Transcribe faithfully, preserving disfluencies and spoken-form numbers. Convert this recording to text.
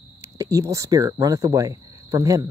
The evil spirit runneth away from him.